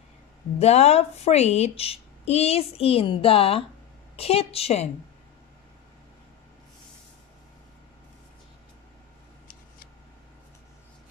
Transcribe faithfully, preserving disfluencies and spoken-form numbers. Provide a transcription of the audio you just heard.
The fridge is in the kitchen.